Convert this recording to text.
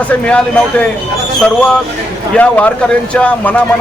असे मिळाले नव्हते. सर्व या वारकऱ्यांच्या मनामना.